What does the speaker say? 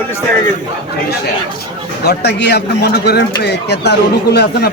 40 টাকা কেজি। 40 টাকা। দরটা কি আপনি মনে করেন ক্রেতার অনুকূলে আছে না?